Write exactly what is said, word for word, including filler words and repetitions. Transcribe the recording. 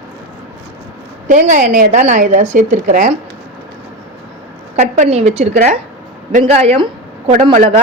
தேங்காய் எண்ணெயை தான் நான் இதை சேர்த்துருக்கிறேன். கட் பண்ணி வச்சுருக்கிற வெங்காயம், குடமிளகா.